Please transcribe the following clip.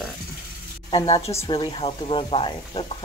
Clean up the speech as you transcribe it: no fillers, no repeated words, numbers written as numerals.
And that just really helped revive the